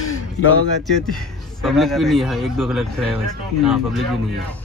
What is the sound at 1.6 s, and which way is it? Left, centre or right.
Speech, centre.